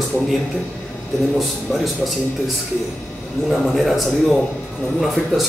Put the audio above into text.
Correspondiente. Tenemos varios pacientes que de alguna manera han salido con alguna afectación.